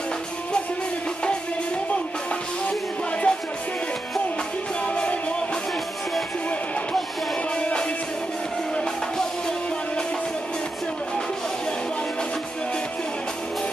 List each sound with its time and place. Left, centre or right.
3.3 s music: centre
4.8 s music: left
7.5 s music: centre